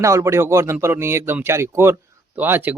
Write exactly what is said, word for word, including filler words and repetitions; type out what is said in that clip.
બનાવલ પડ્યો ગોવર્ધન પર્વતની એકદમ ચારી કોર. તો આ છે.